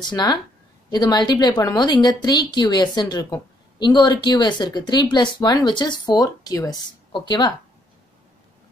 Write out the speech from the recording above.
இது மல்டிப்ளை பண்ணும்போது இங்கே 3 QS இருக்கும். இங்கே ஒரு QS இருக்கு. 3 plus 1 which is 4 QS. ஓகேவா?